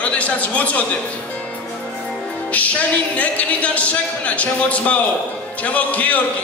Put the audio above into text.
როდესაც ვუწოდებთ, შენი ნეკნიდან შექმნა ჩემო ძმაო, ჩემო გიორგი.